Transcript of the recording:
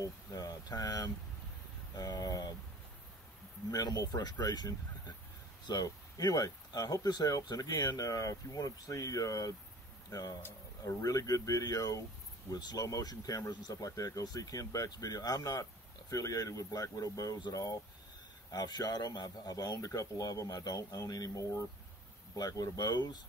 Time, minimal frustration. So anyway, I hope this helps. And again, if you want to see a really good video with slow motion cameras and stuff like that, go see Ken Beck's video. I'm not affiliated with Blackwidow bows at all. I've shot them. I've owned a couple of them. I don't own any more Black Widow bows.